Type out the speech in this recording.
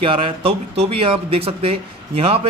आ रहा है, तो भी आप देख सकते हैं यहाँ पे।